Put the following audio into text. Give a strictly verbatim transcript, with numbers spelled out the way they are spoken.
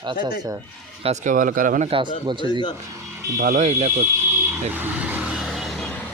আচ্ছা আচ্ছা, কাজ কেউ ভালো করাবে না, কাজ বলছে যে ভালো, এগুলা করছে আর কি।